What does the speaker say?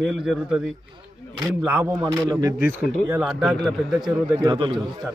మేలు జరుగుతుంది, ఏం లాభం అన్నోళ్ళకు తీసుకుంటారు. ఇవాళ అడ్డాకుల పెద్ద చెరువు దగ్గర చూస్తారు.